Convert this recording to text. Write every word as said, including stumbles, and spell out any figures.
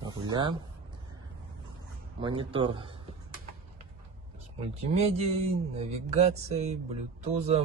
Руля. Монитор с мультимедией, навигацией, блютузом.